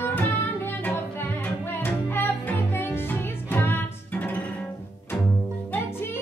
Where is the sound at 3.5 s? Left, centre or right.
Left.